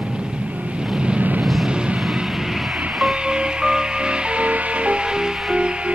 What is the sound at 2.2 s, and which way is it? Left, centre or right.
Vehicle, centre.